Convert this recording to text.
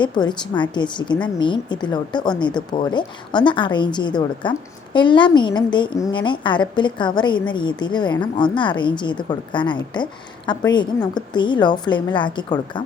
പൊരിച്ച് മാറ്റി വെച്ചിരിക്കുന്ന മീൻ ഇതിലോട്ട് ഒന്ന് ഇതുപോലെ ഒന്ന് അറേഞ്ച് ചെയ്ത് കൊടുക്കാം. എല്ലാ മീനും ദേ ഇങ്ങനെ അരപ്പിൽ കവർ ചെയ്യുന്ന രീതിയിൽ വേണം ഒന്ന് അറേഞ്ച് ചെയ്ത് കൊടുക്കാനായിട്ട്. അപ്പോഴേക്കും നമുക്ക് തീ ലോ ഫ്ലെയിമിലാക്കി കൊടുക്കാം.